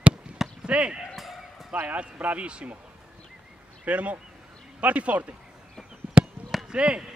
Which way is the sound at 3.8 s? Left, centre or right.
Right.